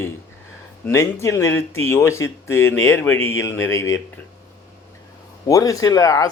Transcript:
நெஞ்சில் நிறுத்தி யோசித்து நேர்வழியில் நிறைவேற்று. ஒரு சில.